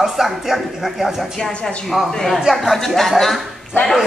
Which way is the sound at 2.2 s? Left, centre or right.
Centre.